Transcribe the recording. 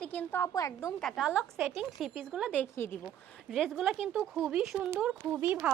কিন্তু আপু একদম catalogue setting three পিসগুলো দেখিয়ে দিব। ড্রেসগুলো কিন্তু খুবই সুন্দর, খুবই ভালো।